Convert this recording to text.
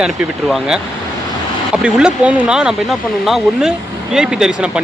அனுப்பி விட்டுருவாங்க. அப்படி உள்ளே போகணுன்னா நம்ம என்ன பண்ணணும்னா, ஒன்று விஐபி தரிசனம்.